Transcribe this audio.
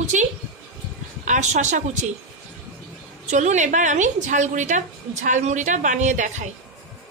কুচি আর শসা কুচি। চলুন এবার আমি ঝালমুড়িটা বানিয়ে দেখাই।